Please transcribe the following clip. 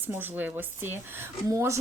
Можливості, можуть.